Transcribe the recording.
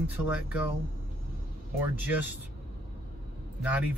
To let go, or just not even.